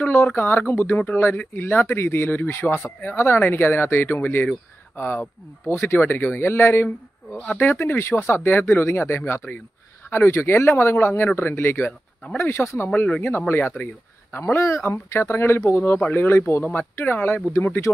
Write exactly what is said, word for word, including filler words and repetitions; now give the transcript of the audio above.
മറ്റുള്ളവർക്ക് ആർക്കും ബുദ്ധിമുട്ടുള്ള ഇല്ലാത്ത രീതിയിലൊരു വിശ്വാസം, അതാണ് എനിക്ക് അതിനകത്ത് ഏറ്റവും വലിയൊരു പോസിറ്റീവായിട്ട് എനിക്ക് തോന്നി. എല്ലാവരെയും അദ്ദേഹത്തിന്റെ വിശ്വാസം അദ്ദേഹത്തിൽ ഒതുങ്ങി അദ്ദേഹം യാത്ര ചെയ്യുന്നു. ആലോചിച്ച് നോക്കി, എല്ലാ മതങ്ങളും അങ്ങനെ ഒരു ട്രെൻഡിലേക്ക് വരണം. നമ്മുടെ വിശ്വാസം നമ്മളിൽ ഒതുങ്ങി നമ്മൾ യാത്ര ചെയ്യുന്നു. നമ്മൾ ക്ഷേത്രങ്ങളിൽ പോകുന്നതോ പള്ളികളിൽ പോകുന്നതോ മറ്റൊരാളെ ബുദ്ധിമുട്ടിച്ചു.